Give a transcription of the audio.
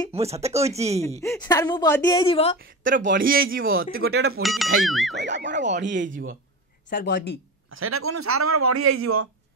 ମୁଁ ସତ କହୁଛି। ସାର୍, ମୁଁ ବଡି ହେଇଯିବ। ତୋର ବଢି ହେଇଯିବ, ତୁ ଗୋଟେ ଗୋଟେ ପୋଡ଼ିକି ଖାଇବୁ। କହିଲା ମୋର ବଢି ହେଇଯିବ। Sir, body. ସେଇଟା କହୁନୁ, ସାର୍ ମୋର ବଢି ହେଇଯିବ।